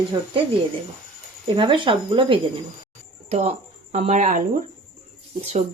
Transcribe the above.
ঝরতে দিয়ে দেব। এভাবে সবগুলো ভেজে নেব। তো আমার আলুর সবজি।